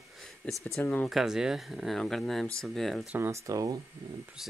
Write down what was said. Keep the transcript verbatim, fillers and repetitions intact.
Specjalną okazję ogarnąłem sobie Eltrona Stołu plus.